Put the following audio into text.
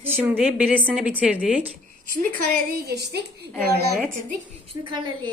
Şimdi birisini bitirdik. Şimdi kareliği geçtik. Yuvarlağı bitirdik. Şimdi kareliğe.